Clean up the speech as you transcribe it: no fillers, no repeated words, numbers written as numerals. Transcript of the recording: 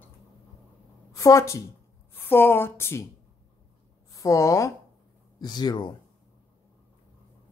40, 40, 4, 0.